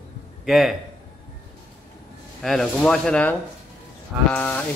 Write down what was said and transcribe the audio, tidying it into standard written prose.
Okay. Ayan, gumawa siya ng